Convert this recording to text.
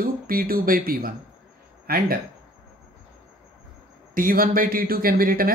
P2 by P1, and T1 by T2 can be written.